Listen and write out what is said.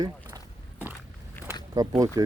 Капот я.